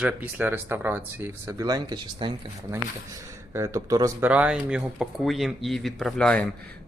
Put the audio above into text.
Вже після реставрації все біленьке, чистеньке, гарненьке. Тобто розбираємо його, пакуємо і відправляємо.